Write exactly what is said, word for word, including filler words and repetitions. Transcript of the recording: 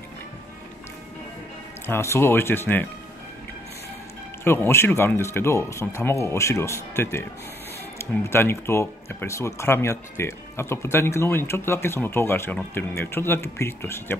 あ、すごい美味しいですね。ちょっとお汁があるんですけど、その卵がお汁を吸ってて、豚肉とやっぱりすごい絡み合ってて、あと豚肉の上にちょっとだけその唐辛子が乗ってるんで、ちょっとだけピリッとしてて、やっ